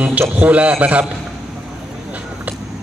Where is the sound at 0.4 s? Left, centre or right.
Right.